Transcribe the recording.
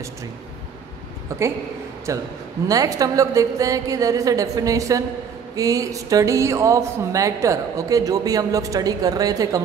Okay, चलो next हम लोग देखते हैं कि there is a definition कि study of matter. Okay, जो भी हम लोग स्टडी कर रहे थे।